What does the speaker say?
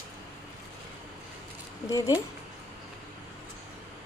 দিয়ে দিই।